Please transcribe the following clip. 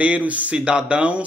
Cidadãos.